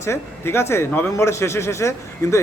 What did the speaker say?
ঠিক আছে, নভেম্বরের শেষে শেষে কিন্তু।